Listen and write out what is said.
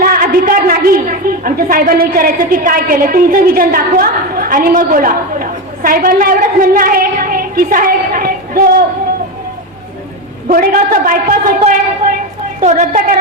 अधिकार नाही. आमच्या साहेबांना विचारायचं की काय केलं, तुमचं विजन दाखवा आणि मग बोला. साहेबांना एवढंच म्हणणं आहे की साहेब, जो घोडेगावचा बायपास होतोय तो रद्द करा.